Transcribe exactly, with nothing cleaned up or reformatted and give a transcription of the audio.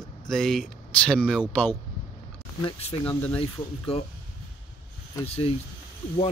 the ten mil bolt. Next thing underneath what we've got is the one.